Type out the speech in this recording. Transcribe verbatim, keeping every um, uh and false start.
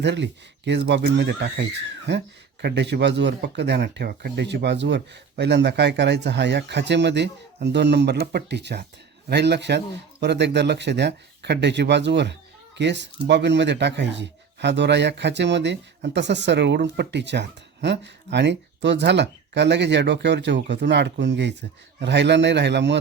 धरली, केस बॉबिनमध्ये टाकायची. हां, खड्ड्याची बाजूवर पक्क ध्यानात ठेवा. खड्ड्याची बाजूवर पहिल्यांदा काय करायचं, हा या खाचेमध्ये आणि दोन नंबरला पट्टीच्या आत. राहील लक्षात? परत एकदा लक्ष द्या. खड्ड्याची बाजूवर केस बॉबिनमध्ये टाकायची, हा दोरा या खाचेमध्ये आणि तसाच सरळ ओढून पट्टीच्या आत. हां, आणि तो झाला का लगेच या डोक्यावरच्या हुकातून अडकून घ्यायचं. राहिला नाही राहिला मग.